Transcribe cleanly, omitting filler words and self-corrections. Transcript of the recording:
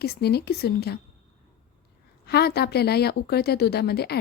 किसणीने किसून घ्या. हा आता आपल्याला या उकळत्या दुधामध्ये ॲड.